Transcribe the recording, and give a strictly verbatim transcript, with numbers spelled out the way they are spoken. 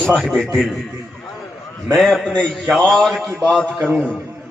साहिब दिल, मैं अपने यार की बात करूं।